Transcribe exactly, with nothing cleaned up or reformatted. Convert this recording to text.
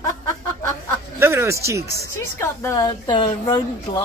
Look at those cheeks. She's got the, the rodent block.